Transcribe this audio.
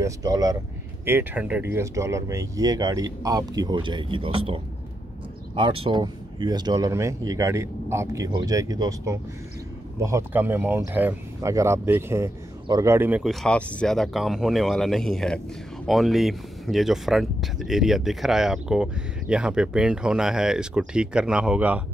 US dollar, 800 US dollar में ये गाड़ी आपकी हो जाएगी दोस्तों। 800 US dollar में ये गाड़ी आपकी हो जाएगी दोस्तों। बहुत कम अमाउंट है अगर आप देखें, और गाड़ी में कोई ख़ास ज़्यादा काम होने वाला नहीं है। ओनली ये जो फ्रंट एरिया दिख रहा है आपको, यहाँ पे पेंट होना है, इसको ठीक करना होगा।